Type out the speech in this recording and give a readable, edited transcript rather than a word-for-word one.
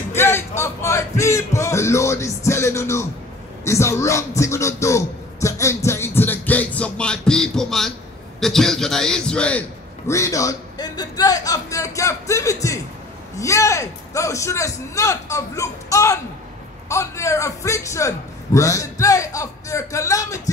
Gate of my people. The Lord is telling you now, it's a wrong thing you do to enter into the gates of my people, man. The children of Israel. Read on. In the day of their captivity. Yea, thou shouldest not have looked on their affliction. Right. In the day of their calamity.